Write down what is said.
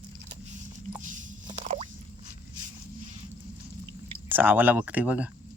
चावाला बघते बघा.